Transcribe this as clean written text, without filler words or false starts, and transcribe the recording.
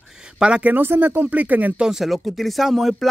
Para que no se me compliquen, entonces lo que utilizamos es